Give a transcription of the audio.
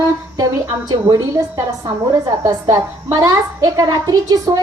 त्यावेळी आमचे वडीलच त्याला सामोरं जात असतात. महाराज, एका रात्रीची सोय.